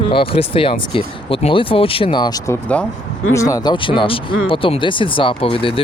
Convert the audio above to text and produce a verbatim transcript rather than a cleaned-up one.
Е, Християнські. От молитва «Отче наш» тут, да? Ви ж знаєте, да, «Отче наш». Потім десять заповідей.